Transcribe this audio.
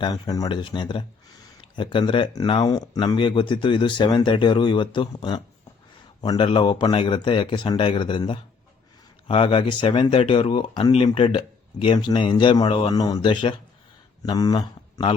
Time spend ಮಾಡಿದ್ವಿ ಸ್ನೇಹಿತರೆ. ಯಾಕಂದರೆ ನಮಗೆ ಗೊತ್ತಿತ್ತು, ಇದು 7:30ವರೆಗೂ ಇವತ್ತು ವಂಡರ್ಲಾ ಓಪನ್ ಆಗಿರುತ್ತೆ. ಯಾಕೆ ಸಂಡೇ ಆಗಿರೋದ್ರಿಂದ. ಹಾಗಾಗಿ 7:30ವರೆಗೂ ಅನ್ಲಿಮಿಟೆಡ್ ಗೇಮ್ಸ್ನ ಎಂಜಾಯ್ ಮಾಡುವ ಅನ್ನೋ ಉದ್ದೇಶ ನಮ್ಮ ನಾಲ್ಕು.